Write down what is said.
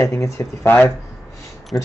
I think it's 55, which